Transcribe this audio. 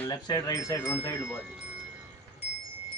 Left side, right side రెండు సైడ్లు పోద్ది.